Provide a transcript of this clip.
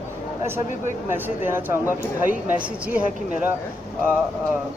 मैं सभी को एक मैसेज देना चाहूँगा कि भाई मैसेज ये है कि मेरा।